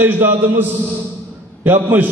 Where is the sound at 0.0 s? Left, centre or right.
Right.